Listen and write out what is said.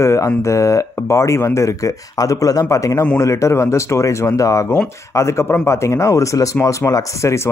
அந்த பாடி வந்து இருக்குது. அதுக்குள்ளே தான் பார்த்தீங்கன்னா 3 லிட்டர் வந்து ஸ்டோரேஜ் வந்து ஆகும். அதுக்கப்புறம் பார்த்தீங்கன்னா ஒரு சில small small accessories.